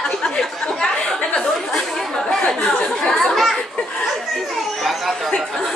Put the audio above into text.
なんか動物の現場が犯人じゃない。